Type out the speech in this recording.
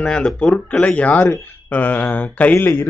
அந்த பொருட்களை யார் கையில்.